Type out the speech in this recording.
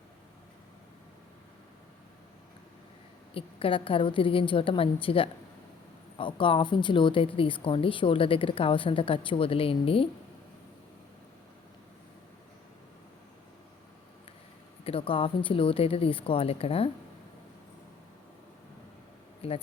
ఇక్కడ కరువు తిరిగిన చోట మంచిగా ఒక హాఫ్ ఇంచ్ లోతు అయితే తీసుకోండి. షోల్డర్ దగ్గర కావాల్సినంత ఖర్చు వదిలేయండి. ఇక్కడ ఒక హాఫ్ ఇంచ్ లోతు అయితే తీసుకోవాలి. ఇక్కడ ఇలా.